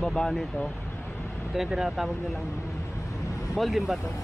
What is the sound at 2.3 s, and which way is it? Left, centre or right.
Vehicle, left.